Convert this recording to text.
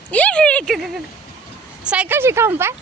ये सायकल शिकावून पाय.